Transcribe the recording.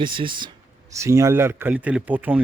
Siz sinyaller kaliteli poton.